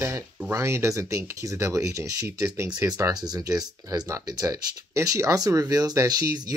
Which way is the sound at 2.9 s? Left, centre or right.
Right.